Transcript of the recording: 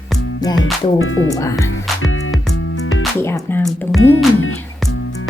ใหญ่โตอู่อา ที่อาบน้ำตรงนี้